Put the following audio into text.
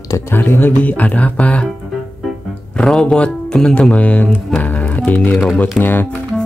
Kita cari lagi ada apa? Robot teman-teman. Nah, ini robotnya.